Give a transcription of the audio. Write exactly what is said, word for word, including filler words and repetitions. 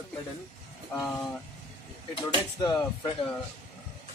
Pedal. Uh, it rotates the uh,